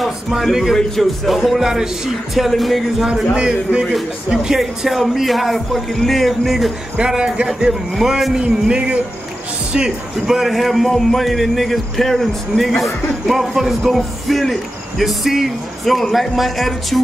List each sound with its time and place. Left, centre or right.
0.3 s speech: centre
3.3 s a man's voice: centre
4.6 s speech: centre
7.0 s a man's voice: centre